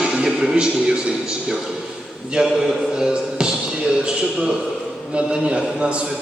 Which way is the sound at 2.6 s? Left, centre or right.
Centre.